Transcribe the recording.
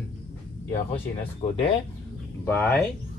Iako sena sikode by